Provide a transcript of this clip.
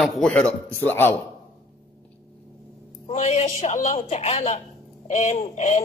Kugu xidho isla caawa. Maya, insha Allahu tacaala.